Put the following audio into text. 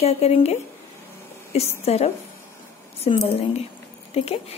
क्या करेंगे, इस तरफ सिंबल देंगे, ठीक है।